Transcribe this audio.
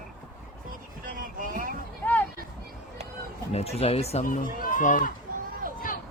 네, 주자 1, 3루 투아웃.